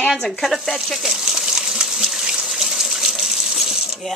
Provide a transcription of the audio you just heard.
Hands and cut up that chicken. Yeah.